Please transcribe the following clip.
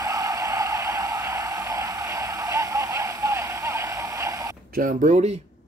John Brody.